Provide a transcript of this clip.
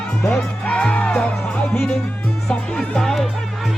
เดิน เจาะขาอีกทีหนึ่งสับด้วยซ้าย